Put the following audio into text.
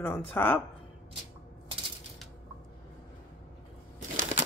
On top.